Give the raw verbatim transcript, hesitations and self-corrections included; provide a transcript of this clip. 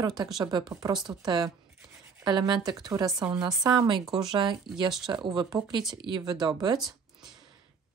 Tak żeby po prostu te elementy, które są na samej górze, jeszcze uwypuklić i wydobyć.